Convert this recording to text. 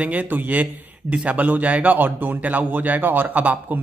देंगे तो ये डिसेबल हो जाएगा और don't allow हो जाएगा। और अब आपको